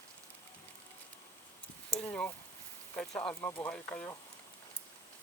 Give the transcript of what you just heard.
Sa inyo, kahit saan mabuhay kayo.